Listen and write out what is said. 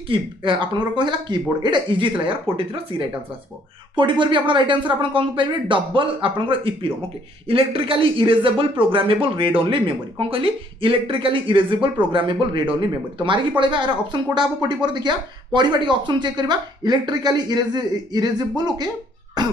କି ଆପଣଙ୍କର କ'ଣ ହେଲା? କିବୋର୍ଡ। ଏଇଟା ଇଜି ଥିଲା ୟାର। 43ର C right answer ଆସିବ। 44 ବି ଆପଣ ରାଇଟ୍ ଆନ୍ସର ଆପଣ କ'ଣ କରିପାରିବେ? ଡବଲ ଆପଣଙ୍କର EPROM, okay, electrically erasable programmable read only memory। କ'ଣ କହିଲି? Electrically erasable programmable read only memory। ତ ମାରିକି ପଳେଇବା। ଏର ଅପସନ୍ କୋଉଟା ହେବ 44? ଦେଖିବା, ପଢ଼ିବା ଟିକେ, ଅପସନ୍ ଚେକ୍ କରିବା। Electrically ଇରେଜେବଲ୍, okay.